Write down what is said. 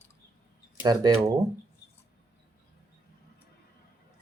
ಕರಿಬೇವು.